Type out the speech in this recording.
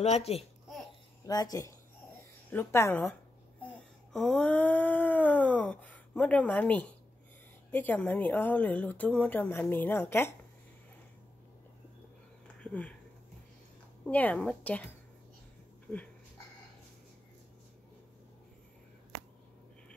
Loa gì? Loa gì? Lúc bằng nó. Ồ, mất đâu mà mì. Bây giờ mà mì ô lử lù tú mất đâu mà mì nó ok. Nhà mất cha.